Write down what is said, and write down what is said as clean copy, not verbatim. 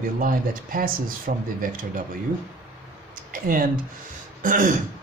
The line that passes from the vector W, and